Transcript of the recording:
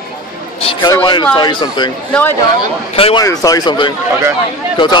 Kelly wanted to tell you something. No, I don't. Kelly wanted to tell you something. Okay. Go tell.